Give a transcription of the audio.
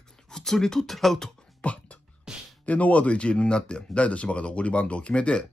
普通に取ったらアウト。バッと。で、ノーアウト一塁になって、代打柴が送りバントを決めて、